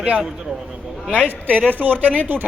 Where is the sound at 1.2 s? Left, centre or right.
Left.